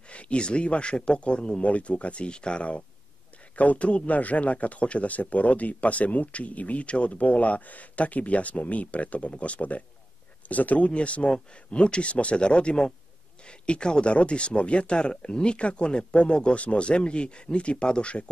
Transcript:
Izlivaše pokornu molitvu kad si ih karao. Kao trudna žena kad hoće da se porodi, pa se muči i viče od bola, taki bijasmo mi pred tobom, Gospode. Zatrudnje smo, muči smo se da rodimo, i kao da rodismo vjetar, nikako ne pomogosmo zemlji, niti padoše.